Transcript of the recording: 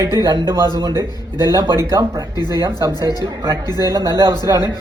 2 മാസം കൊണ്ട് ഇതെല്ലാം പഠിക്കാം, പ്രാക്ടീസ് ചെയ്യാം, സംസാരിച്ച് പ്രാക്ടീസ് ചെയ്യാൻ നല്ല അവസരമാണ്.